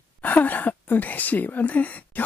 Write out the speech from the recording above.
あら、嬉しいわね。